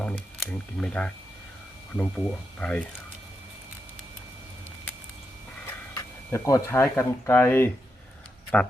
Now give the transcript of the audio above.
องนี่ถึงกินไม่ได้ เอานมฟูออกไป แล้วก็ใช้กรรไกร ตัด